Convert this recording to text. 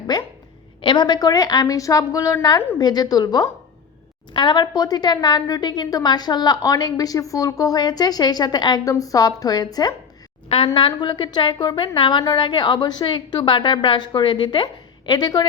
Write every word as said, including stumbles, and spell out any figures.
এভাবে করে আমি সবগুলো নান ভেজে তুলব। আর আমার প্রতিটা নান রুটি কিন্তু মাশাআল্লাহ অনেক বেশি ফুলকো হয়েছে, সেই সাথে একদম সফট হয়েছে। আর নানগুলোকে ট্রাই করবেন নামানোর আগে অবশ্যই একটু বাটার ব্রাশ করে দিতে, এতে করে।